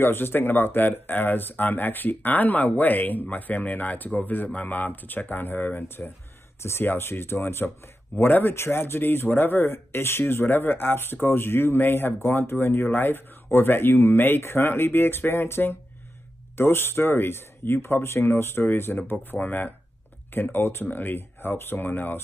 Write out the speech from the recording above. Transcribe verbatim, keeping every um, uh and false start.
I was just thinking about that as I'm actually on my way, my family and I, to go visit my mom, to check on her and to, to see how she's doing. So whatever tragedies, whatever issues, whatever obstacles you may have gone through in your life, or that you may currently be experiencing, those stories, you publishing those stories in a book format, can ultimately help someone else.